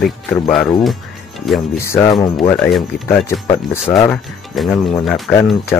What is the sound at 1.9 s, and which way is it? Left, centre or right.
Speech, centre.